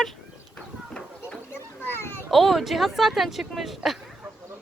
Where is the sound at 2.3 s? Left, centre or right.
Centre.